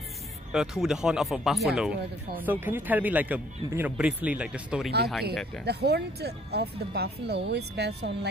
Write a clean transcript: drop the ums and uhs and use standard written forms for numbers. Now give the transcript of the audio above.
To the horn of a buffalo. Yeah, the horn. So can you tell me like briefly like the story behind that? The horn of the buffalo is based on.